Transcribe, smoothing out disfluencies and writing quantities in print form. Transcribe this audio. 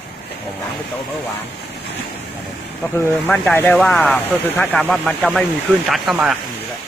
แต่กลางไปโตเมื่อวาน ก็คือมั่นใจได้ว่าก็คือคาดการณ์ว่ามันจะไม่มีคลื่นซัดเข้ามา ไม่มีแล้ว